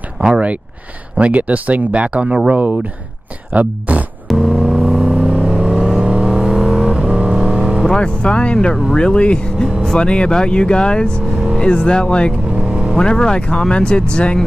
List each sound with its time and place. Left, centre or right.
0.2 s speech: right
4.3 s vehicle: centre
6.8 s vehicle: right
7.9 s speech: left
12.5 s vehicle: centre
12.9 s speech: centre